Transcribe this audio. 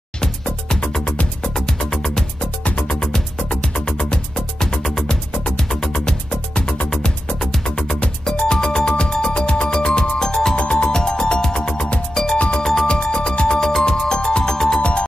(no speech)